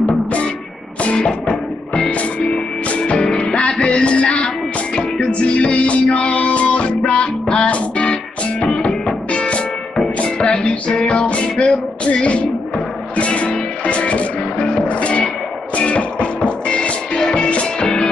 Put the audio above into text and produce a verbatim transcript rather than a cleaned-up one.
Laughing loud, concealing all the pride that you say on memory.